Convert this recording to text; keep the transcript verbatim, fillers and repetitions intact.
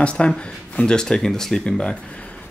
Last time, I'm just taking the sleeping bag.